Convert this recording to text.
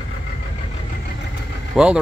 Well, the